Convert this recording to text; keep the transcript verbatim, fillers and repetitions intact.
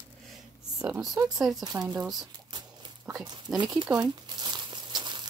So I'm so excited to find those. Okay, let me keep going.